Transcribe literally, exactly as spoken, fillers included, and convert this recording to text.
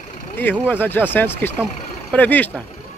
E ruas adjacentes que estão previstas.